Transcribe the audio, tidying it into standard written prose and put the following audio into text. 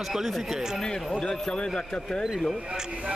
Scualifiche. Biancavena Cateri, no?